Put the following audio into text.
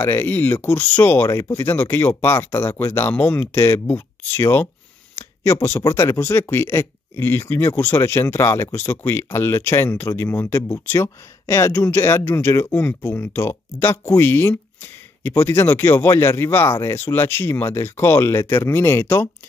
Il cursore, ipotizzando che io parta da Monte Buzio, io posso portare il cursore qui e il mio cursore centrale, questo qui, al centro di Monte Buzio, e aggiungere un punto. Da qui, ipotizzando che io voglia arrivare sulla cima del Colle Termineto,